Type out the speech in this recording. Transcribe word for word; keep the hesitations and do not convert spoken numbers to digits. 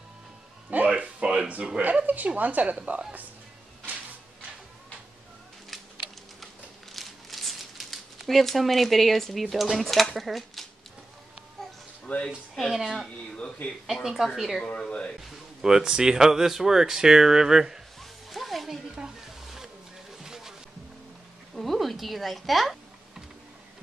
Life finds a way. I don't think she wants out of the box. We have so many videos of you building stuff for her. Legs Hanging out. F G E, locate I think I'll feed her. Lower leg. Let's see how this works here, River. Come on, baby girl. Ooh, do you like that?